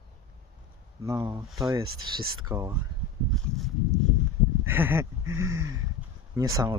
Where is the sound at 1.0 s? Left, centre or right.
Centre.